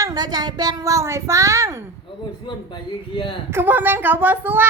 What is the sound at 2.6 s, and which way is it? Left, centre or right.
Speech, left.